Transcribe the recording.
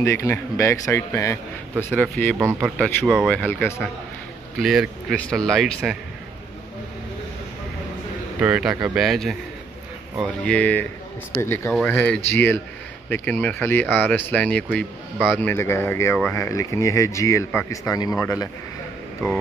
देख लें back side पे है तो सिर्फ ये बम्पर टच हुआ हुआ है हल्का सा। Clear crystal lights हैं, टोयोटा का बैज है और ये इस पर लिखा हुआ है GL, लेकिन मेरे ख्याल ये RS line ये कोई बाद में लगाया गया हुआ है, लेकिन ये है GL Pakistani model है। तो।